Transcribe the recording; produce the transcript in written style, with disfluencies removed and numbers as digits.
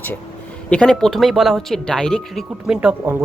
এখানে প্রথমেই বলা হচ্ছে direct recruitment of.